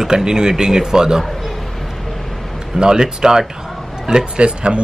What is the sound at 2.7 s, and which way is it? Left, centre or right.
Speech, right.